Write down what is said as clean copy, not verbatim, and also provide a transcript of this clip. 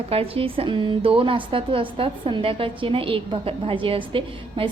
सकाळची दोन असतातच असतात, संध्याकाळची ना एक भाजी असते. म्हणजे.